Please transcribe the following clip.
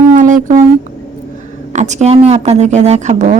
আলাইকুম। আজকে আমি আপনাদেরকে দেখাবো।